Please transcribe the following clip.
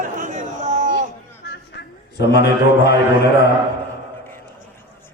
সম্মানিত ভাই বোনেরা।